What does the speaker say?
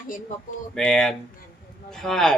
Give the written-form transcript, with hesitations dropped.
เห็นบ่ปู่ แม่น นั่นเห็นบ่ ถ้า